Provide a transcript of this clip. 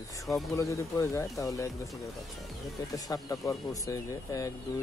সবগুলো যদি পড়ে যায় তাহলে এক দশকের বাচ্চা। যেহেতু একটা 7টা পর পড়ছে, যে 1 2।